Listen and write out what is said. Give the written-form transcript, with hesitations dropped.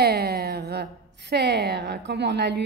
Faire, comme on a lu.